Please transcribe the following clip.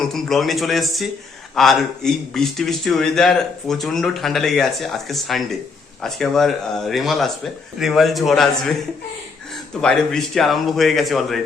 নতুন ব্লগ নিয়ে চলে এসেছি। আর এই বৃষ্টি বৃষ্টি ওয়েদার, প্রচন্ড ঠান্ডা লেগে আছে। আজকে সানডে, আজকে আবার রেমাল আসবে, রেমাল ঝড় আসবে। তো বাইরে বৃষ্টি আরম্ভ হয়ে গেছে অলরেডি।